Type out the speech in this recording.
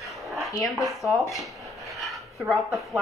and the salt throughout the flour.